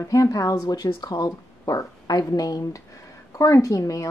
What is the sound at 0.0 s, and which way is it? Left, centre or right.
Speech, left.